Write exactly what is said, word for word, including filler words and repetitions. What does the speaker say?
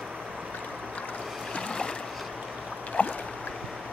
(no speech)